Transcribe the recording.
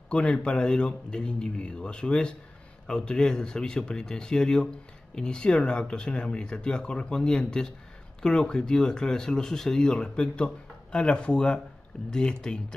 con el paradero del individuo. A su vez, autoridades del servicio penitenciario iniciaron las actuaciones administrativas correspondientes con el objetivo de esclarecer lo sucedido respecto a la fuga de este interno.